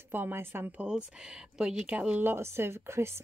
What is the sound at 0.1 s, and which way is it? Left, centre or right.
Speech, right.